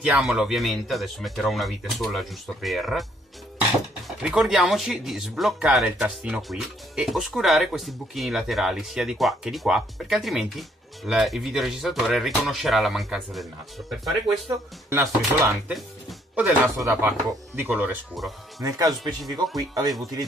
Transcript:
Mettiamolo ovviamente, adesso metterò una vite sola giusto per... Ricordiamoci di sbloccare il tastino qui e oscurare questi buchini laterali sia di qua che di qua, perché altrimenti il videoregistratore riconoscerà la mancanza del nastro. Per fare questo, il nastro isolante o del nastro da pacco di colore scuro. Nel caso specifico qui avevo utilizzato